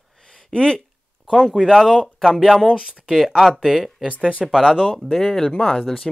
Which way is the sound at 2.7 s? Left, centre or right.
Centre.